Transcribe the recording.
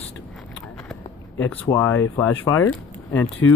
XY Flashfire, and 2